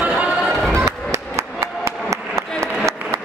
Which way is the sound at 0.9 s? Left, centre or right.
Right.